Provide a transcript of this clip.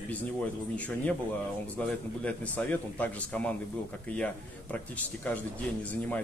Без него этого ничего не было. Он возглавляет наблюдательный совет, он также с командой был, как и я, практически каждый день и занимается.